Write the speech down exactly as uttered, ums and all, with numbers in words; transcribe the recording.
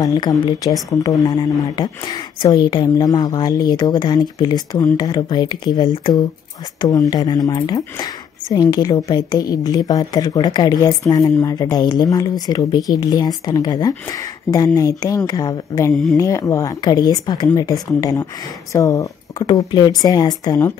పనులు కంప్లీట్ చేసుకుంటూ ఉన్నాను అనమాట. సో ఈ టైంలో మా వాళ్ళు ఏదో ఒక దానికి పిలుస్తూ ఉంటారు, బయటికి వెళ్తూ వస్తూ ఉంటాను అనమాట. సో ఇంక ఈ లోపు అయితే ఇడ్లీ పాత్ర కూడా కడిగేస్తున్నాను అనమాట. డైలీ మా లూసి రూబీకి ఇడ్లీ వేస్తాను కదా, దాన్ని అయితే ఇంకా వెంటనే కడిగేసి పక్కన పెట్టేసుకుంటాను. సో ఒక టూ ప్లేట్సే వేస్తాను.